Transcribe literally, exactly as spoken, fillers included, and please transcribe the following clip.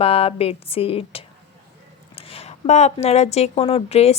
বা বেডশিট বা আপনারা যে কোনো ড্রেস।